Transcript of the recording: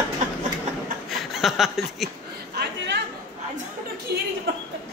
अज्ज ना, अज्ज खीर ही।